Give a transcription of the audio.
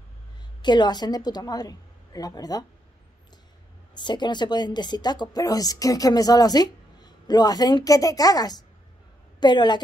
Que lo hacen de puta madre, la verdad. Sé que no se pueden decir tacos, pero es que me sale así. Lo hacen que te cagas. Pero la